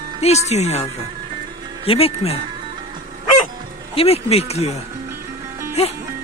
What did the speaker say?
Ne istiyorsun yavrum? Yemek mi? Yemek mi bekliyor? Heh.